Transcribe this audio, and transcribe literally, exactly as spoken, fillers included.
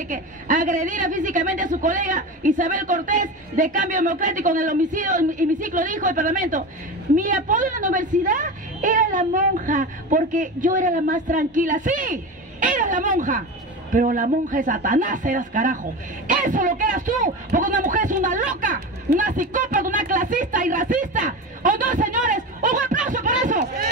Que agrediera físicamente a su colega Isabel Cortés de Cambio Democrático en el homicidio hemiciclo, dijo el Parlamento: mi apodo en la universidad era la monja, porque yo era la más tranquila. ¡Sí! Eras la monja, pero la monja es Satanás, eras carajo. Eso es lo que eras tú, porque una mujer es una loca, una psicópata, una clasista y racista. ¿O no, señores? Un aplauso por eso.